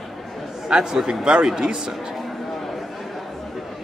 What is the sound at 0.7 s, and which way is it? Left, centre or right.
Speech, centre.